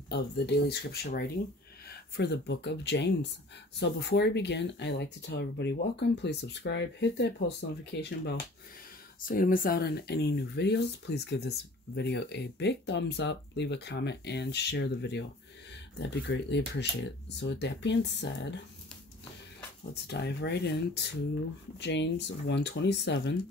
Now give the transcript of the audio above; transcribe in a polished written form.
Of the daily scripture writing for the book of James. So before I begin, I like to tell everybody welcome. Please subscribe, hit that post notification bell so you don't miss out on any new videos. Please give this video a big thumbs up, leave a comment, and share the video. That'd be greatly appreciated. So with that being said, let's dive right into James 1:27.